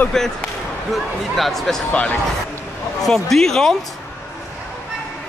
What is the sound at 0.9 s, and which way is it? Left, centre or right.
Speech, centre.